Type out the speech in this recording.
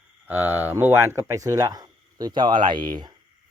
เมื่อวานก็ไปซื้อละซื้อเจ้าอะไร